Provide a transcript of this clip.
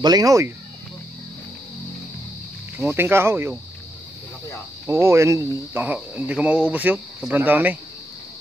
Balinghoy. Kamuting kahoy, oh. Oo, yan, hindi ko mauubos yun. Sobrang dami.